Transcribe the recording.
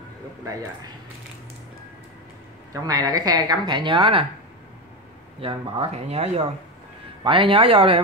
Rút đây ra. Trong này là cái khe cắm thẻ nhớ nè. Giờ mình bỏ thẻ nhớ vô. Bỏ thẻ nhớ vô thì.